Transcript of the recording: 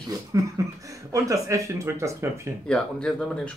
Hier. Und das Äffchen drückt das Knöpfchen. Ja, und jetzt, wenn man den